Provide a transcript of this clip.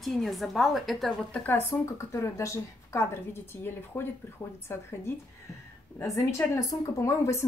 За баллы. Это вот такая сумка, которая даже в кадр, видите, еле входит, приходится отходить. Замечательная сумка, по-моему,